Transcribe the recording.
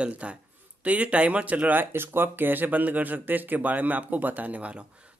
चलता है। तो ये जो टाइमर चल रहा है इसको आप कैसे बंद कर सकते हैं इसके बारे में आपको बताने वाला हूँ।